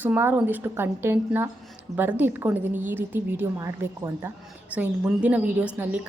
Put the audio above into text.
ಸುಮಾರು ಒಂದಿಷ್ಟು ಕಂಟೆಂಟ್ನ ಬರೆದು ಇಟ್ಕೊಂಡಿದ್ದೀನಿ, ಈ ರೀತಿ ವೀಡಿಯೋ ಮಾಡಬೇಕು ಅಂತ. ಸೊ ಇನ್ನು ಮುಂದಿನ ವೀಡಿಯೋಸ್ನಲ್ಲಿ.